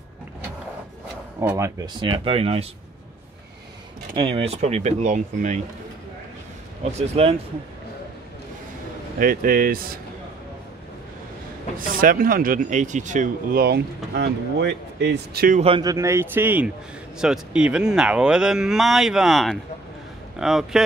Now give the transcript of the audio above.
Oh, I like this. Yeah, very nice. Anyway, it's probably a bit long for me. What's its length? It is 782 long and width is 218. So it's even narrower than my van. Okay.